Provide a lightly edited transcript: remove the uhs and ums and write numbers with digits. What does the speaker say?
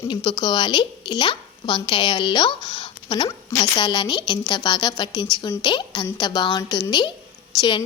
నింపుకోవాలి. ఇలా వంకాయల్లో మనం మసాలాని ఎంత బాగా పట్టించుకుంటే అంత బాగుంటుంది. చూడండి.